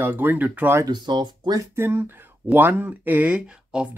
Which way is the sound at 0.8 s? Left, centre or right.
Right.